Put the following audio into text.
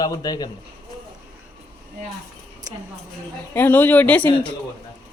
এখন ওই যে ড্রেসিং।